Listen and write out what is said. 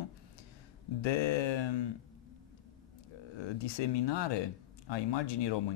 De diseminare a imaginii României.